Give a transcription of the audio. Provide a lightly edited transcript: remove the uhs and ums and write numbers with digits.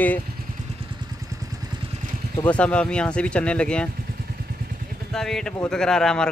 तो बस हम यहाँ से भी चलने लगे हैं। ये बंदा वेट बहुत करा रहा है हमारे।